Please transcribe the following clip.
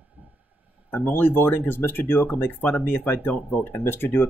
I'm only voting because Mr. Duick will make fun of me if I don't vote, and Mr. Duick